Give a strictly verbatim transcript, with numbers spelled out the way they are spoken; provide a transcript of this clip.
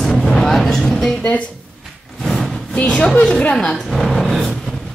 Ладушки доедать. Ты еще будешь гранат?